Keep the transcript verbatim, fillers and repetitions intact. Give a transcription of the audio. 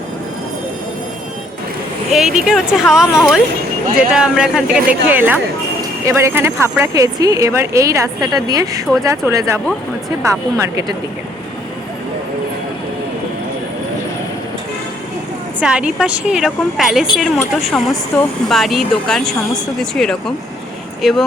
এইদিকে হচ্ছে হাওয়া মহল, যেটা আমরা এখান থেকে দেখে এলাম। এবার এখানে ফাপড়া খেয়েছি। এবার এই রাস্তাটা দিয়ে সোজা চলে যাব হচ্ছে বাপু মার্কেটের দিকে। চারিপাশে এরকম প্যালেসের মতো সমস্ত বাড়ি, দোকান, সমস্ত কিছু এরকম এবং।